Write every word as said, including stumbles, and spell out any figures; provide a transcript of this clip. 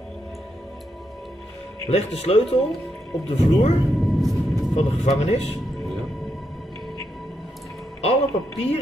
Leg de sleutel op de vloer van de gevangenis. Ja. Alle papieren.